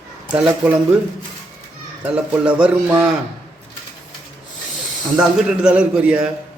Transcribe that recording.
தலை குழம்பு, தலை பொல்ல வருமா? அந்த அங்கிட்டு ரெண்டு தலை இருக்கு வரியா.